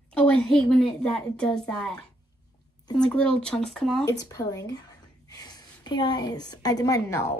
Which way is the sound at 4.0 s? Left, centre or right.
Centre.